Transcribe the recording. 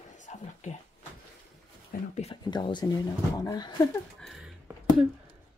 Let's have a look here. Better not be fucking dolls in here now, Connor.